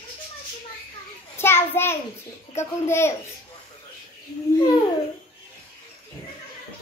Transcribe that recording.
Tchau, gente. Fica com Deus.